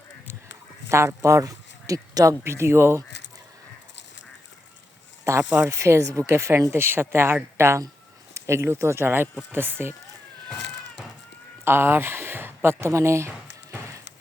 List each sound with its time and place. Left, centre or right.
0.9 s speech: right
2.4 s speech: right
5.3 s speech: right
11.6 s a sound: right